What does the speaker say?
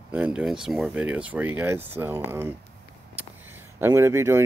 And doing some more videos for you guys. So I'm going to be doing